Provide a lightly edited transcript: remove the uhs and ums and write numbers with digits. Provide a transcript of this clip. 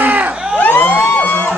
All right.